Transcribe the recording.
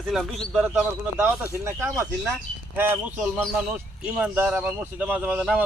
ছিলাম বৃহস্পতিবার তো আমার কোনো দাওয়াত আছিল না, কাম আছিল না। হ্যাঁ, মুসলমান মানুষ, ইমানদার, আমার মসজিদে মাঝে মাঝে নামাজ।